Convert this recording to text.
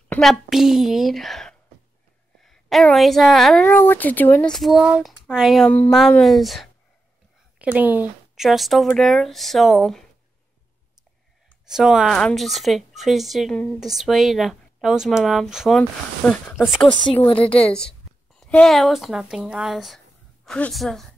I'm not beating. Anyways, I don't know what to do in this vlog. My mom is getting dressed over there, so I'm just facing this way. That was my mom's phone. Let's go see what it is. Yeah, it was nothing, guys. What's this?